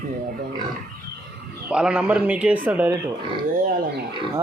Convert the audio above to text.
వాళ్ళ నంబర్ మీకే ఇస్తా డైరెక్ట్. వేయాలన్నా.